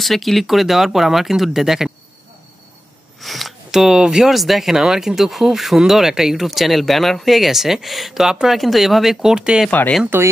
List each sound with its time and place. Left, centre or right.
0.0 s speech: centre
3.2 s a sound: centre
4.3 s speech: centre
9.3 s speech: centre
9.7 s speech: left